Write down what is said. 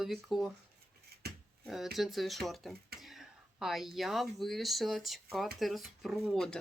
Чоловіку джинсові шорти. А я вирішила чекати розпродаж.